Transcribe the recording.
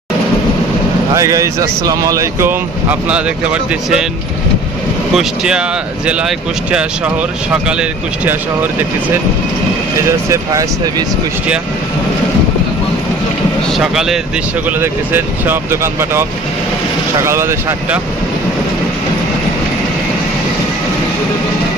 Hi guys, আসসালামু আলাইকুম। আপনারা দেখতে পারতেছেন কুষ্টিয়া জেলায় কুষ্টিয়া শহর, সকালের কুষ্টিয়া শহর দেখতেছেন। এটা হচ্ছে ফায়ার সার্ভিস কুষ্টিয়া। সকালের দৃশ্যগুলো দেখতেছেন, সব দোকানপাট অফ। সকাল বাজে 7টা।